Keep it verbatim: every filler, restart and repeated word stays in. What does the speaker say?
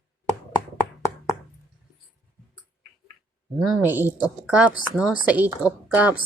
Hmm, may Eight of Cups, no? Sa Eight of Cups,